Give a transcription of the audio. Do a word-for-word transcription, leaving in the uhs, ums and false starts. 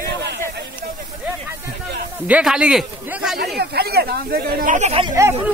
घे खाली घे.